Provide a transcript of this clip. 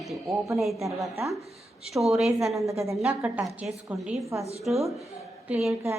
Open అయిన తర్వాత storage అని ఉంది కదండి, అక్కడ టచ్ చేసుకోండి. First clear.